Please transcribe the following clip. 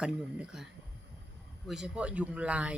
กันยุงด้วยค่ะ โดยเฉพาะยุงลาย